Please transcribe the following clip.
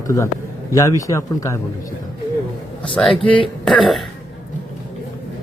मतदान याविषयी आपण काय बोलू इच्छिता? असं आहे की.